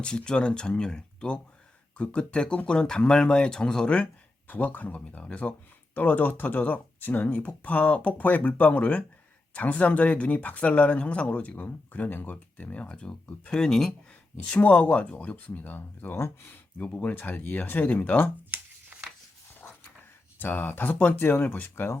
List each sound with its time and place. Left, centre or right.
0.0 s speech: centre
14.1 s speech: left
16.8 s speech: left
20.4 s speech: left